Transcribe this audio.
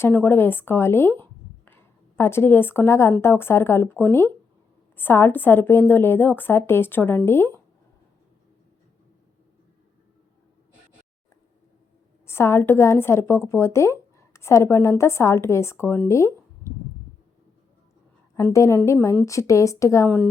కూడా వేసుకోవాలి. పచ్చడి వేసుకున్నాక అంతా ఒకసారి కలుపుకొని సాల్ట్ సరిపోయిందో లేదో ఒకసారి టేస్ట్ చూడండి. సాల్ట్ కానీ సరిపోకపోతే సరిపడినంత సాల్ట్ వేసుకోండి. అంతేనండి, మంచి టేస్ట్గా ఉండే.